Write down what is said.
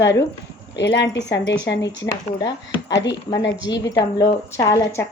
గారు ఎలాంటి సందేశాన్ని ఇచ్చినా కూడా అది మన జీవితంలో చాలా.